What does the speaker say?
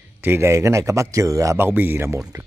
Thì để cái này các bác trừ bao bì là một.